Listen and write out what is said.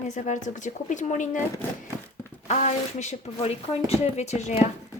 Nie za bardzo gdzie kupić muliny, a już mi się powoli kończy. Wiecie, że ja